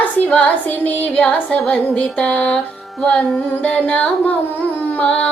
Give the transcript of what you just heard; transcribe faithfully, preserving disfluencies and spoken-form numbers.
కాశీవాసిని వ్యాసవందిత వందనమమ్మా.